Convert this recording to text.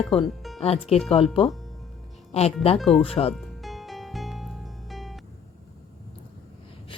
এখন আজকের গল্প একদাগ ঔষধ।